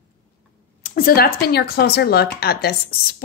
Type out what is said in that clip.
So that's been your closer look at this